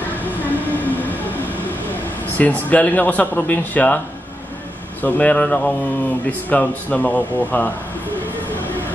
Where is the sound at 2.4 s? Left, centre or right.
Centre.